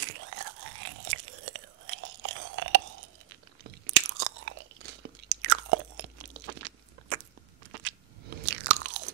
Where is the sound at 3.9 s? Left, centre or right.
Right.